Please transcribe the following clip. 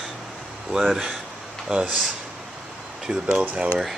Led us to the bell tower.